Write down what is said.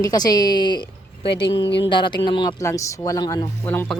Hindi kasi pwedeng yung darating ng mga plants walang ano, walang pag.